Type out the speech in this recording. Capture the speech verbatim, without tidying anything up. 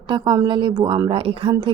একটা কমলা লেবু আমরা এখান থেকে।